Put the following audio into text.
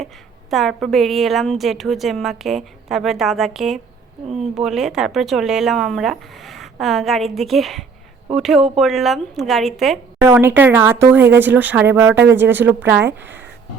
তারপর বেরিয়ে এলাম জেঠু জেম্মাকে, তারপরে দাদাকে বলে তারপরে চলে এলাম আমরা গাড়ির দিকে, উঠেও পড়লাম গাড়িতে। অনেকটা রাতও হয়ে গেছিলো, 12:30 বেজে গেছিলো প্রায়।